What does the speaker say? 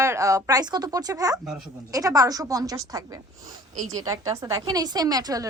Price কত পড়ছে ভাইয়া? 1250। এটা 1250 থাকবে। এই যে এটা একটা আছে দেখেন, এই সেম ম্যাটেরিয়ালের।